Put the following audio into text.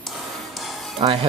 I